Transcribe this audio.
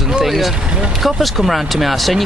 And things. Yeah. Coppers come round to my house saying you